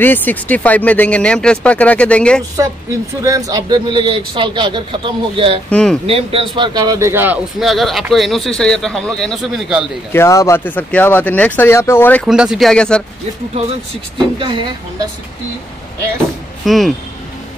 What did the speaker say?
365 में देंगे, name transfer करा के देंगे। सब इंश्योरेंस अपडेट मिलेगा, एक साल का अगर खत्म हो गया है नेम ट्रांसफर करा देगा। उसमें अगर आपको एनओसी चाहिए तो हम लोग एनओसी भी निकाल देगा। क्या बात है सर, क्या बात है। नेक्स्ट सर यहाँ पे और एक होंडा सिटी आ गया सर। ये 2016 का है, Honda city S.